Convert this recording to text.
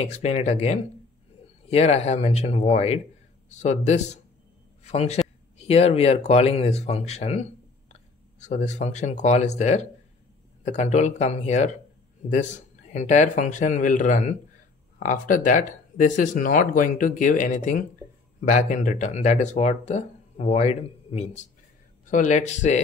Explain it again. Here I have mentioned void. So this function, here we are calling this function. So this function call is there. The control come here. This entire function will run. After that, this is not going to give anything back in return. That is what the void means. So let's say